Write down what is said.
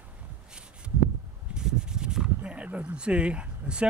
Yeah, it doesn't say.